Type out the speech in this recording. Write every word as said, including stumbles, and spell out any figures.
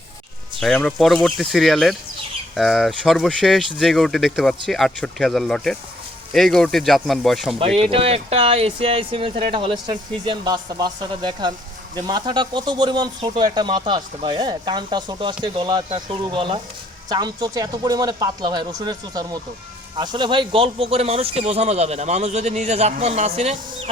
ভাই, আমরা পরবর্তী সিরিয়ালের আহ, সর্বশেষ যে গরুটি দেখতে পাচ্ছি আটষট্টি হাজার লটের, এই গরুটির জাতমান বয়স সম্পর্কে একটু ভাই, এটাও বলবেন। একটা এসিআই সিমেন্সের একটা হলস্টাইন ফ্রিজিয়ান বাচ্চা। বাচ্চাটা দেখান যে মাথাটা কত পরিমাণ ছোট একটা মাথা আসছে ভাই, হ্যাঁ, কানটা ছোট আসছে, গলাটা সরু গলা, চামচোচে এত পরিমাণে পাতলা ভাই, রসুনের চোচার মতো। আসলে ভাই গল্প করে মানুষকে বোঝানো যাবে না, মানুষ যদি নিজে জাতমান না চিনে।